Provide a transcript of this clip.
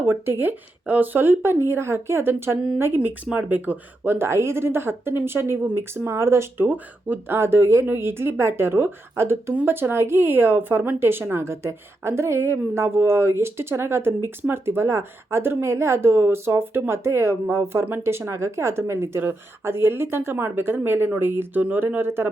ಒಟ್ಟಿಗೆ ಸ್ವಲ್ಪ ನೀರು ಹಾಕಿ ಅದನ್ನು ಚೆನ್ನಾಗಿ ಮಿಕ್ಸ್ ಮಾಡಬೇಕು. ಒಂದು 5ರಿಂದ 10 ನಿಮಿಷ ನೀವು ಮಿಕ್ಸ್ ಮಾಡಿದಷ್ಟು ಅದು ಏನು ಇಡ್ಲಿ ಬ್ಯಾಟರು ಅದು ತುಂಬ ಚೆನ್ನಾಗಿ ಫರ್ಮೆಂಟೇಷನ್ ಆಗುತ್ತೆ. ಅಂದರೆ ನಾವು ಎಷ್ಟು ಚೆನ್ನಾಗಿ ಅದನ್ನು ಮಿಕ್ಸ್ ಮಾಡ್ತೀವಲ್ಲ, ಅದ್ರ ಮೇಲೆ ಅದು ಸಾಫ್ಟು ಮತ್ತು ಫರ್ಮೆಂಟೇಷನ್ ಆಗೋಕ್ಕೆ ಅದ್ರ ಮೇಲೆ ನಿಂತಿರೋದು. ಅದು ಎಲ್ಲಿ ತನಕ ಮಾಡಬೇಕಂದ್ರೆ ಮೇಲೆ ನೋಡಿ ಇದು ನೊರೆ ನೊರೆ ಥರ.